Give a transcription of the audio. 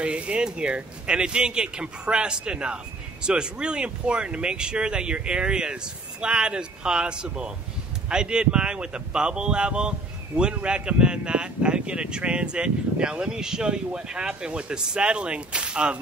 In here, and it didn't get compressed enough. So it's really important to make sure that your area is flat as possible. I did mine with a bubble level. Wouldn't recommend that. I'd get a transit. Now let me show you what happened with the settling of